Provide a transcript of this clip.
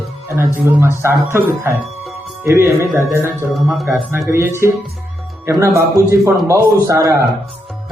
એના જીવનમાં સાર્થક થાય એવી અમે દાદાના ચરણોમાં પ્રાર્થના કરીએ છીએ. એમના બાપુજી પણ બહુ સારા.